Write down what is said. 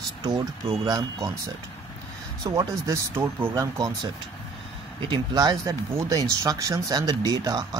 Stored program concept. So what is this stored program concept? It implies that both the instructions and the data are